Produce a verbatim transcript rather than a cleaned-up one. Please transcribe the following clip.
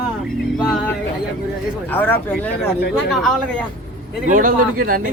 బా- అయ్యా గురు, వేసుకోండి. అవరా పెళ్ళైందా నీకు? నాకు అవ్వలేదయ్యా. గోడలు దొరికి అన్ని.